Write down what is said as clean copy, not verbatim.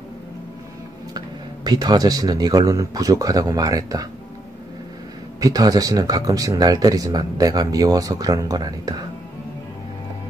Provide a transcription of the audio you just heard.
피터 아저씨는 이걸로는 부족하다고 말했다. 피터 아저씨는 가끔씩 날 때리지만 내가 미워서 그러는 건 아니다.